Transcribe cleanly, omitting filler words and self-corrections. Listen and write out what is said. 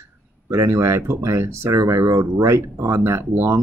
But anyway, I put my center of my road right on that long